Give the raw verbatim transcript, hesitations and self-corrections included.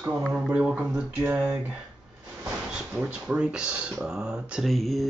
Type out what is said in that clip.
What's going on, everybody? Welcome to Jag Sports Breaks. Uh, today